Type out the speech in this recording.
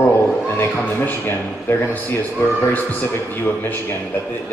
World and they come to Michigan, they're going to see a very specific view of Michigan that